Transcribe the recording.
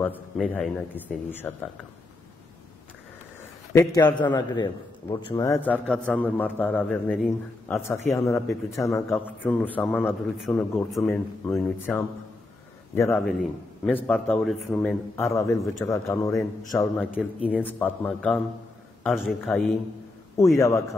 Մեր հայրենակիցների հիշատակը։ Պետք է արձանագրել, որ չնայած առկա ծանր մարտահրավերներին, Արցախի Հանրապետության անկախությունն ու սահմանադրությունը գործում են նույնությամբ, դեռ ավելին, մեզ պարտավորեցնում են առավել վճռականորեն շարունակել իրենց պատմական, արժեքային ու իրավական։